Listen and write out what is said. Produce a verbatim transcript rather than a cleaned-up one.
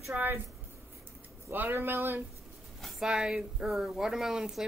Tried watermelon five or watermelon flavor.